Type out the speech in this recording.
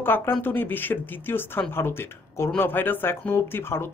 আক্রান্ত নিয়ে বিশ্বের দ্বিতীয় স্থান ভারতের। করোনা ভাইরাস এখনো অবধি ভারত।